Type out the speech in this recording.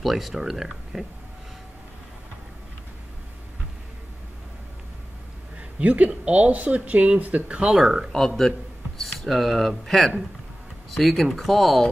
Placed over there. Okay. You can also change the color of the pen. So you can call